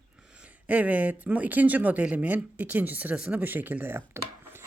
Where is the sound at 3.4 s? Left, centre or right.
Right.